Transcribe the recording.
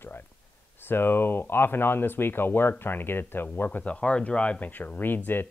Drive. So off and on this week I'll work trying to get it to work with the hard drive, make sure it reads it.